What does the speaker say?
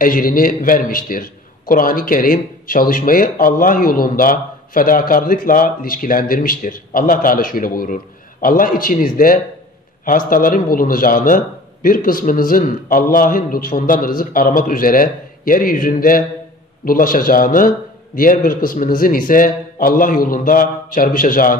Ecrini vermiştir. Kur'an-ı Kerim çalışmayı Allah yolunda fedakarlıkla ilişkilendirmiştir. Allah Teala şöyle buyurur. Allah içinizde hastaların bulunacağını, bir kısmınızın Allah'ın lütfundan rızık aramak üzere yeryüzünde dolaşacağını, diğer bir kısmınızın ise Allah yolunda çarpışacağını.